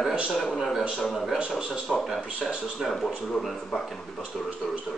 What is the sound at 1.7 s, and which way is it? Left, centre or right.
Speech, centre.